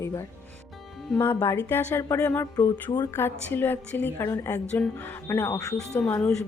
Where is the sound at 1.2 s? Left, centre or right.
Left.